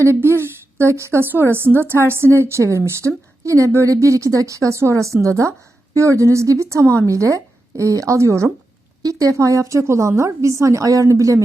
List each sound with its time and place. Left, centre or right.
0.0 s a woman's voice: right